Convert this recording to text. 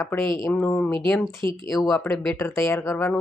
આપણે એમનું medium thick એવું આપણે બેટર તૈયાર કરવાનું.